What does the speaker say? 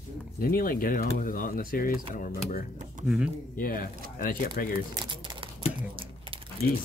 Didn't he like get it on with his aunt in the series? I don't remember. Mm-hmm. Yeah, and then she got preggers. Easy.